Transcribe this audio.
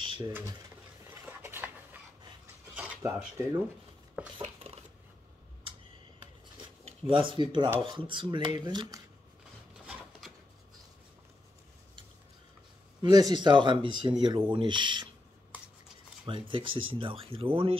Darstellung. Was wir brauchen zum Leben. Und es ist auch ein bisschen ironisch. Meine Texte sind auch ironisch.